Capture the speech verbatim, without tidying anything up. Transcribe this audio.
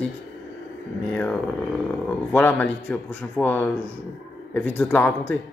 Mais euh, voilà, Malik, la prochaine fois, je... évite de te la raconter.